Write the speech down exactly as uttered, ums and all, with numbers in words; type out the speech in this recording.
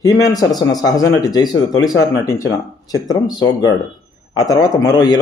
He-Man సరసన సహజ నటి జయసుధ తొలిసారి నటించిన చిత్రం సోగ్గాడు. ఆ తర్వాత మరో.